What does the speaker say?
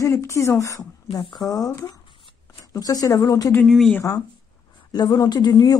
Les petits-enfants, d'accord. Donc ça, c'est la volonté de nuire. Hein. La volonté de nuire.